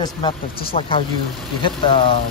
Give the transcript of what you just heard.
This method, just like how you hit the